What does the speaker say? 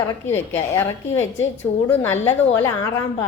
ഇറക്കി വെക്കുക. ഇറക്കി വെച്ച് ചൂട് നല്ലതുപോലെ ആറാൻ.